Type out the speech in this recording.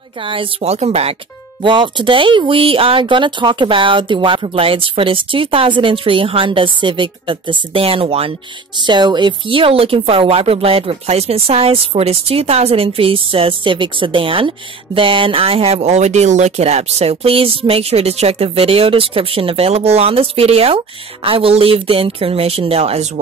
Hi guys, welcome back. Well, today we are going to talk about the wiper blades for this 2003 Honda Civic, but the sedan one. So if you're looking for a wiper blade replacement size for this 2003 Civic sedan, then I have already looked it up. So please make sure to check the video description available on this video. I will leave the information there as well.